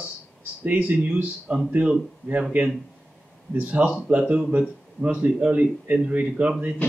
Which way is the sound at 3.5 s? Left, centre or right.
Right.